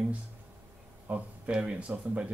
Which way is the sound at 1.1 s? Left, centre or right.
Right.